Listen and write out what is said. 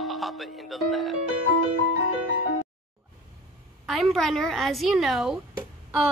Papa in the lab. I'm Brenner, as you know.